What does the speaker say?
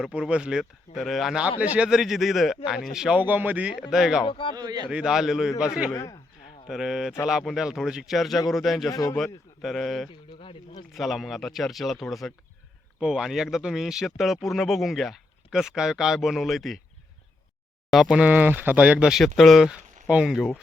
भरपूर बसलेत. तर आणि आपल्या शेजारीची इथं आणि शेवगावमध्ये दहेगाव, तर इथं आलेलो आहे, बसलेलो आहे. तर चला आपण त्यांना थोडीशी चर्चा करू त्यांच्यासोबत. तर चला मग आता चर्चेला थोडंसं पाहू आणि एकदा तुम्ही शेततळं पूर्ण बघून घ्या, कसं काय काय बनवलंय ते. आपण आता एकदा शेततळं पाहून घेऊ.